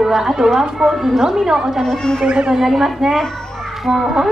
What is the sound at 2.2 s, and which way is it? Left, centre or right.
Speech, right.